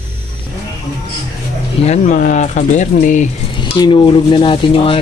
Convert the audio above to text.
Yan mga kaberne, hinulog na natin yung